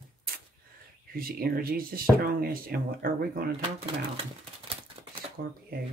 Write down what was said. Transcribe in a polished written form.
Whose energy is the strongest and what are we going to talk about? Scorpio.